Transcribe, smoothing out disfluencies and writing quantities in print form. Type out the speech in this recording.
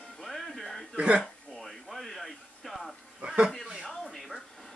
Flanders! Oh boy, why did I stop? Diddly ho, neighbor.